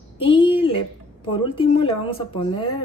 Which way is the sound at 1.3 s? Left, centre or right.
Centre.